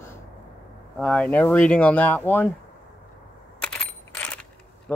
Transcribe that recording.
Alright, no reading on that one.